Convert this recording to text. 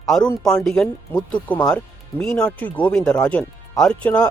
Arun Pandian, Muthukumar, Meenakshi Govindarajan, Archana.